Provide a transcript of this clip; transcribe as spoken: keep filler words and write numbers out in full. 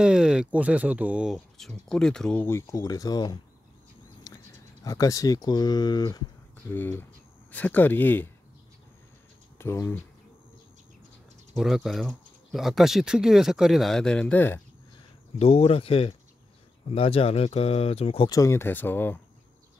꽃에서도 지금 꿀이 들어오고 있고, 그래서 아까시 꿀 그 색깔이 좀 뭐랄까요, 아까시 특유의 색깔이 나야 되는데 노랗게 나지 않을까 좀 걱정이 돼서.